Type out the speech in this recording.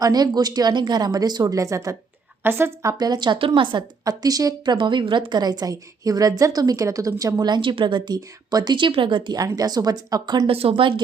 अनेक गोष्टी अनेक घरामध्ये सोडल्या जातात. असंच आपल्याला चातुर्मासात अतिशय एक प्रभावी व्रत करायचं आहे. हे व्रत जर तुम्ही केलं तर तुमच्या मुलांची प्रगती, पतीची प्रगती आणि त्यासोबत अखंड सौभाग्य.